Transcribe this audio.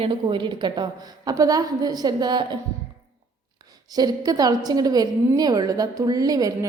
കോരി എടുക്കട്ടോ. അപ്പോൾ ഇതാ ഇത് ശരിക്ക് തിളച്ചിങ്ങോട്ട് വരുന്നേ ഉള്ളൂ. ഇതാ തുള്ളി വരുന്നേ.